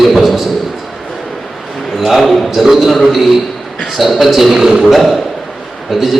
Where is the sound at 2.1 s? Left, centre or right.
Centre.